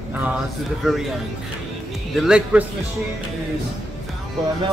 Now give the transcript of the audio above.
to the very end. The leg press machine is